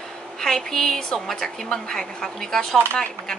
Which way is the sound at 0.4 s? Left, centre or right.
Centre.